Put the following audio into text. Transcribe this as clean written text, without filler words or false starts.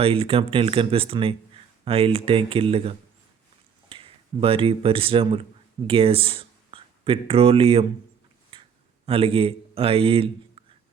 Oil కంపెనీలు కనిపిస్తున్నాయి. Oil ట్యాంకీలుగా భారీ పరిశ్రమలు, గ్యాస్, పెట్రోలియం, అలాగే ఆయిల్.